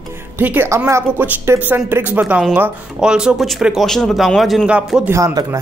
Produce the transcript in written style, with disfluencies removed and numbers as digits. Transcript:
ठीक है, अब मैं आपको कुछ tips and tricks बताऊंगा, ऑल्सो कुछ प्रिकॉशंस बताऊंगा जिनका आपको ध्यान रखना है।